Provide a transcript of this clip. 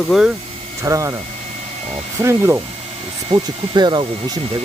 을 자랑하는 후륜구동 스포츠 쿠페라고 보시면 되고.